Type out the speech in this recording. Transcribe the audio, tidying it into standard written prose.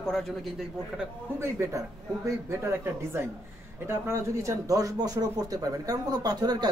করার জন্য কিন্তু এই বোরখাটা খুবই বেটার, খুবই বেটার একটা ডিজাইন। এটা আপনারা যদি চান 10 বছরও পরতে পারবেন, কারণ কোনো পাথরের কাজ।